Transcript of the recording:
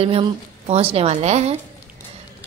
में हम पहुंचने वाले हैं।